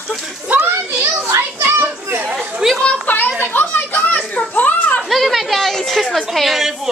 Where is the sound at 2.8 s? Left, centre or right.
Left.